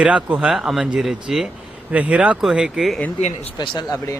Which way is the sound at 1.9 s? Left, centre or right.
Right.